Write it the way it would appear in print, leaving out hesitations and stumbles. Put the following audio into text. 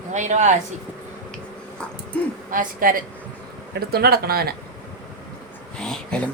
ഭയങ്കര വാശി, വാശിക്കാരൻ. എടുത്തോണ്ട് നടക്കണം അവനെ.